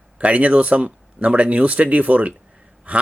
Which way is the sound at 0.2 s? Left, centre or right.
Right.